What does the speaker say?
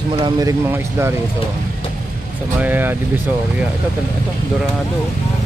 Marami ring mga isda rito sa may Divisoria. Ito, dorado.